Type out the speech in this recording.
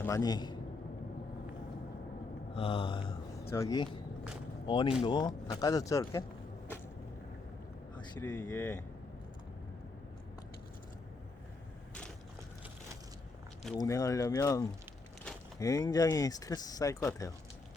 많이 저기 어닝도 다 까졌죠, 이렇게? 확실히 이게 이거 운행하려면 굉장히 스트레스 쌓일 것 같아요.